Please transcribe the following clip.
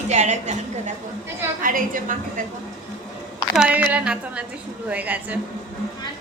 যে আর একজনকে দেখো, আর এই যে মাকে দেখো, সবাই মিলে নাচানাচি শুরু হয়ে গেছে।